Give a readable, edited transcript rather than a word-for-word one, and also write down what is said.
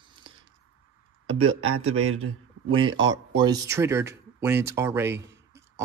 A bit activated when it or is triggered when it's already.